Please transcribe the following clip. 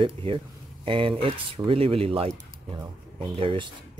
Here, and it's really, really light, you know, and there is